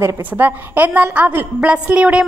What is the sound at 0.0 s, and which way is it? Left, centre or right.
A woman's voice, right.